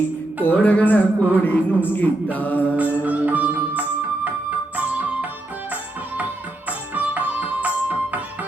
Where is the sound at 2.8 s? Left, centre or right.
Right.